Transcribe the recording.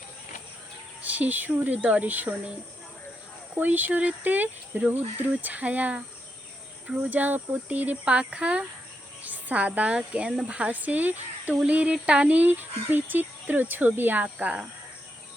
শিশুর দর্শনে। কৈশোরেতে রৌদ্র ছায়া, প্রজাপতির পাখা, সাদা ক্যানভাসে তুলির টানে বিচিত্র ছবি আঁকা।